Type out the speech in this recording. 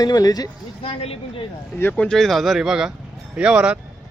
सांगितली म्हणले याची? 39,000 आहे बघा. या वरात.